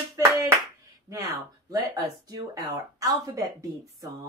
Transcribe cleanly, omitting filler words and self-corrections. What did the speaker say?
Terrific. Now, let us do our alphabet beat song.